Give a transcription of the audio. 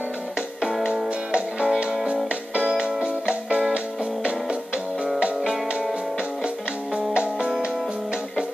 (no speech)